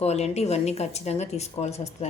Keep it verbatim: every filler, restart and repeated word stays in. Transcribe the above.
అంటే ఇవన్నీ ఖచ్చితంగా తీసుకోవాల్సి వస్తుంది.